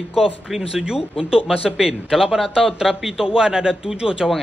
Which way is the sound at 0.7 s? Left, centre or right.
Centre.